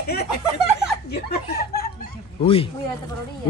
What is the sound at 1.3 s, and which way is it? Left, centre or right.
Speech, left.